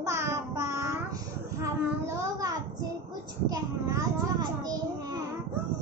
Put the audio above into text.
पापा, हम लोग आपसे कुछ कहना चाहते हैं।